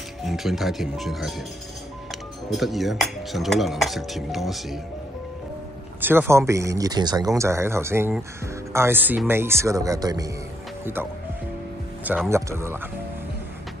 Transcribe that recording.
唔算太甜，唔算太甜，好得意啊！晨早流流食甜多士，超級方便。熱田神宮就係喺頭先 IC Maze 嗰度嘅對面呢度，就咁入就得啦。